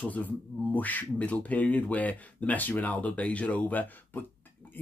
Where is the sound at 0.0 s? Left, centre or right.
Left.